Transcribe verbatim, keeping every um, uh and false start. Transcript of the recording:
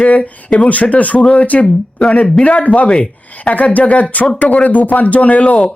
এবং সেটা শুরু হয়েছে মানে বিরাটভাবে। এক এক জায়গায় ছোট্ট করে দু পাঁচজন এলো।